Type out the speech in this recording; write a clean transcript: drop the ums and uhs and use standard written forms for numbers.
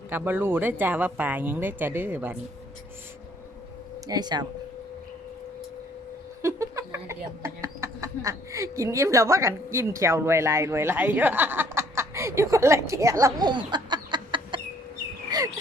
ก็บ่รู้เด้อจ้าว่าปลาหยังเด้อจ้าเด้อบัดนี้ ยายสาว หน้าเหลี่ยมไปนะ กินอิ่มแล้วว่ากันยิ้มแขวรวยลายรวยลายอยู่ อยู่คนละแขละมุม